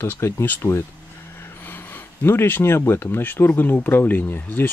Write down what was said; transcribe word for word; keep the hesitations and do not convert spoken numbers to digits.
Таскать не стоит. Но речь не об этом. Значит, органы управления. Здесь